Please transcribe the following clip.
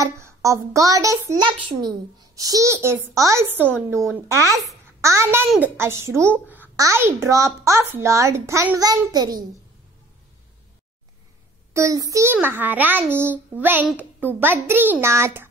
Of Goddess Lakshmi. She is also known as Anand Ashru, eye drop of Lord Dhanvantari. Tulsi Maharani went to Badrinath.